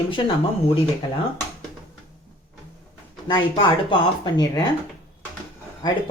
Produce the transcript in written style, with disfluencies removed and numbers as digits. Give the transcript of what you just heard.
நிமிஷம் நம்ம மூடி வைக்கலாம். நான் இப்போ அடுப்பை ஆஃப் பண்ணிடுறேன். அடுப்பு.